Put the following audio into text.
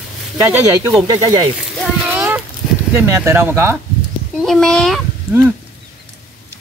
Cái trái gì chú cùng trái gì? Trái me từ đâu mà có? Trái me. Ừ.